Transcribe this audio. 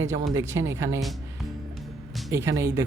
যেমন দেখছেন এখানে এই।